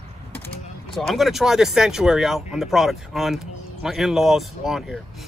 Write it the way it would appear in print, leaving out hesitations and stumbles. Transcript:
So I'm gonna try this Sanctuary out on the product on my in-laws lawn here.